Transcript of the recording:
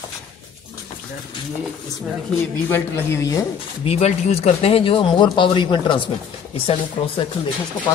ये इसमें देखिए, ये वी बेल्ट लगी हुई है। V belt use करते हैं जो more power you can transmit. इस साइड में क्रॉस सेक्शन देखें, इसको।